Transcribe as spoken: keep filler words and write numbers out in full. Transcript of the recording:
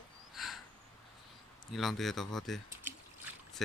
I ląduję do wody.